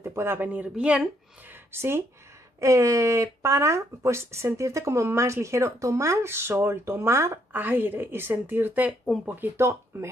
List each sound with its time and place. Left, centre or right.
0.0 s a woman's voice: right; by 1.0 s centre
1.5 s speech: right
7.5 s a woman's voice: right